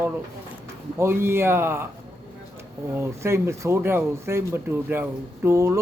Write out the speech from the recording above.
လို့ဘုန်းကြီးကဟိုစိတ်မဆိုးတတ်ဘူးစိတ်မတူတတ်ဘူးတူ။